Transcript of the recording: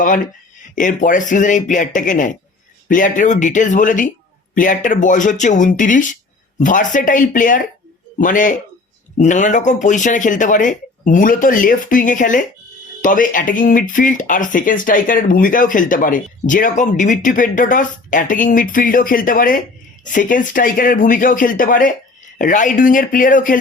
বাগান এর পরের সিজনে এই প্লেয়ারটাকে নেয়। প্লেয়ারটার ডিটেলস বলে দিই। প্লেয়ারটার বয়স হচ্ছে 29, ভার্সেটাইল প্লেয়ার, মানে নানা রকম পজিশনে খেলতে পারে। মূলত লেফট উইংয়ে খেলে, তবে অ্যাটাকিং মিডফিল্ড আর সেকেন্ড স্ট্রাইকারের ভূমিকাও খেলতে পারে। যেরকম Dimitri Petratos attacking মিডফিল্ডেও খেলতে পারে, সেকেন্ড স্ট্রাইকারের ভূমিকাও খেলতে পারে, রাইট উইংয়ের প্লেয়ারও খেলতে।